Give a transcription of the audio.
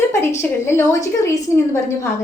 പരീക്ഷകളിലെ logical reasoning എന്ന് പറഞ്ഞ ഭാഗത്ത്.